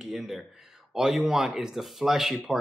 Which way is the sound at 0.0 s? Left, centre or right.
Centre.